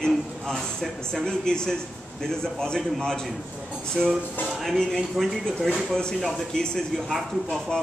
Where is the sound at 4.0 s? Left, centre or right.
Centre.